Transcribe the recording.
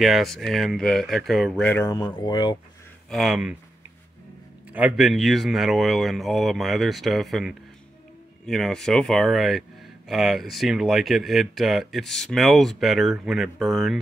Gas and the Echo RedArmour oil. I've been using that oil in all of my other stuff, and you know, so far I seem to like it. It smells better when it burns.